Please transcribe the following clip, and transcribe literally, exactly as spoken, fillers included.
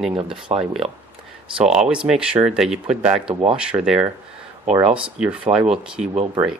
Of the flywheel. So always make sure that you put back the washer there, or else your flywheel key will break.